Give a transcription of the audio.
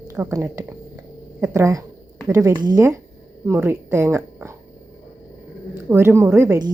Coconut എത്ര? ഒരു വലിയ മുറി തേങ്ങ, ഒരു മുറി വലിയ.